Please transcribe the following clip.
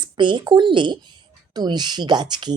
Spray করলে তুলসী গাছকে।